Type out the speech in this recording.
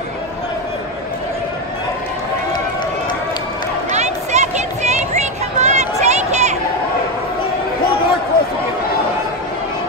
9 seconds, Avery, come on, take it. Pull guard close again.